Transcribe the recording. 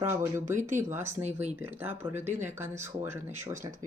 Право любити і власний вибір, да, про людину, яка не схожа на щось, на твою.